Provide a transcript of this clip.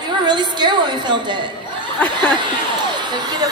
We were really scared when we filmed it.